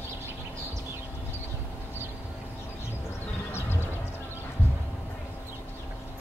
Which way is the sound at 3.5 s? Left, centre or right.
Left.